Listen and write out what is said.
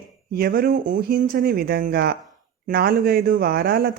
ఎవరూ ఊహించని విధంగా 4-5 వారాల.